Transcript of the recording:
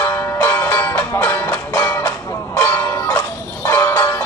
(no speech)